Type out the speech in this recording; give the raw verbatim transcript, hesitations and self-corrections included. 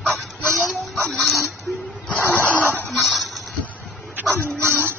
La la la la.